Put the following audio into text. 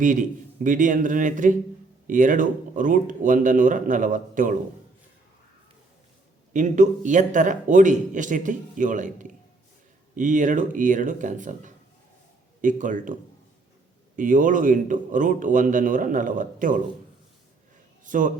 BD. BD ಅಂದ್ರೆ ಏನೈತ್ರಿ? 2 root 147 into ಎತ್ತರ OD ಎಷ್ಟೈತಿ? 7 ಐತಿ. ಈ ಎರಡು ಈ ಎರಡು cancel. Equal to 7 into root 147. So.